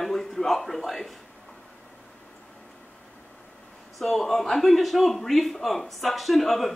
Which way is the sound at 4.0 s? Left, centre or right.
Centre.